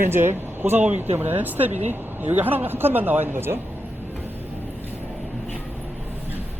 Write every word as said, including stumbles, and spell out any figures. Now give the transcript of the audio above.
이제 고상홈이기 때문에 스텝이 여기 하나, 한 칸만 나와 있는 거죠.